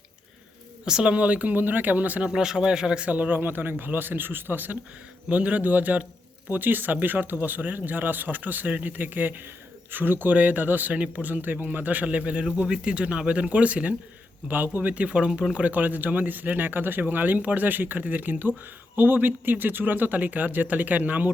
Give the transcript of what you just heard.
আসসালামু আলাইকুম বন্ধুরা, কেমন আছেন আপনারা সবাই? আশা রাখছি আল্লাহর রহমতে অনেক ভালো আছেন, সুস্থ আছেন। বন্ধুরা, 2025-26 অর্থ বছরের যারা ষষ্ঠ শ্রেণী থেকে শুরু করে দ্বাদশ শ্রেণী পর্যন্ত এবং মাদ্রাসা লেভেলের উপবৃত্তির জন্য আবেদন করেছিলেন বা উপবৃত্তি ফর্ম পূরণ করে কলেজে জমা দিয়েছিলেন, একাদশ এবং আলিম পর্যায়ের শিক্ষার্থীদের কিন্তু উপবৃত্তির যে চূড়ান্ত তালিকা, যে তালিকায় নাম